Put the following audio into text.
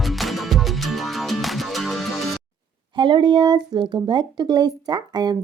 Hello dears, welcome back to Glazed. I am.